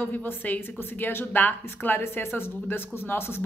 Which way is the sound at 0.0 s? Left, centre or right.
Left.